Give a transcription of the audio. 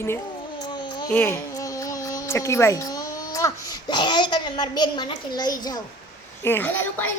ને હે ચકીબાઈ. લઈ હાલ, તને મારા બેગમાં નાખીને લઈ જાઉં. હે. હાલ હાલ, ઉપાડી.